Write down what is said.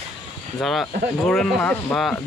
যারা ঘোরেন না বা।